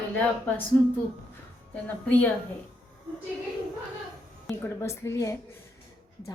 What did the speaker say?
पहिल्यापासून तूप त्यांना प्रिय आहे. इकडे बसलेली आहे.